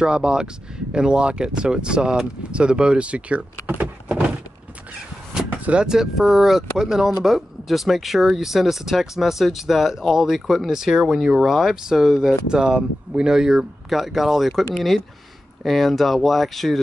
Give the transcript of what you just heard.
Drybox and lock it so the boat is secure. So that's it for equipment on the boat. Just make sure you send us a text message that all the equipment is here when you arrive so that we know you're got all the equipment you need, and we'll ask you to